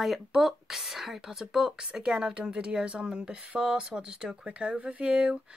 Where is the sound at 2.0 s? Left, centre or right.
Right.